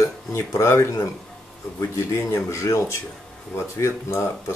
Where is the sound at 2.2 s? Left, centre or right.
Left.